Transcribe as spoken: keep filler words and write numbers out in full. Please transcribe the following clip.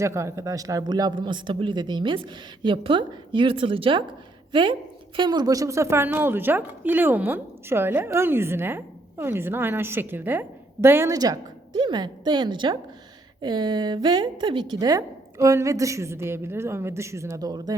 Arkadaşlar. Bu labrum acetabuli dediğimiz yapı yırtılacak ve femur başı bu sefer ne olacak? İleumun şöyle ön yüzüne, ön yüzüne aynen şu şekilde dayanacak. Değil mi? Dayanacak. Ee, ve tabii ki de ön ve dış yüzü diyebiliriz. Ön ve dış yüzüne doğru dayanacak.